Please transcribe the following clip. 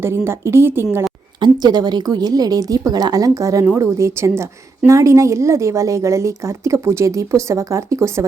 ಇಡೀ ತಿಂಗಳ ಅಂತ್ಯದವರೆಗೂ ಎಲ್ಲೆಡೆ ದೀಪಗಳ ಅಲಂಕಾರ ನೋಡುವುದೇ ಚಂದ. ನಾಡಿನ ಎಲ್ಲ ದೇವಾಲಯಗಳಲ್ಲಿ ಕಾರ್ತಿಕ ಪೂಜೆ, ದೀಪೋತ್ಸವ, ಕಾರ್ತಿಕೋತ್ಸವ.